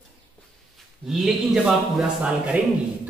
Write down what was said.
लेकिन जब आप पूरा साल करेंगी।